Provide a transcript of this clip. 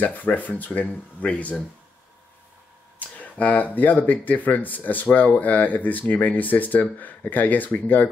That for reference within reason. The other big difference as well of this new menu system, okay, yes, we can go.